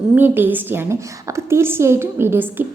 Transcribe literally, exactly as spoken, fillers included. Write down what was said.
ടേസ്റ്റിയാണ്. അപ്പോൾ തീർച്ചയായിട്ടും വീഡിയോ സ്കിപ്പ്